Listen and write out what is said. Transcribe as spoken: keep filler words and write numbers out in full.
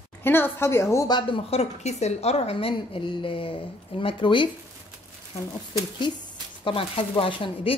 هنا أصحابي اهو بعد ما خرج كيس القرع من الميكروويف هنقص الكيس، طبعا حاسبه عشان أيديكم.